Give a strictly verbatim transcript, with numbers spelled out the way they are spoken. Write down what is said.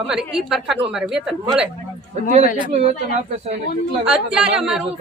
અમારે એ પ્રકારનું અમારે વેતન મળે. અત્યારે કેટલું વેતન આપે છે અને કેટલા? અત્યારે અમારું.